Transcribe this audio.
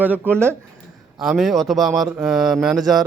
যোগাযোগ করলে আমি অথবা আমার ম্যানেজার।